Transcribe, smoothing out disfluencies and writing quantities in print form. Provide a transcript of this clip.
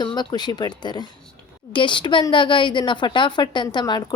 ತುಂಬ ಖುಷಿ ಪಡ್ತಾರೆ. ಗೆಸ್ಟ್ ಬಂದಾಗ ಇದನ್ನು ಫಟಾಫಟ್ ಅಂತ.